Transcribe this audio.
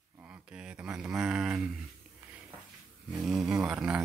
Oke teman-teman, ini warna.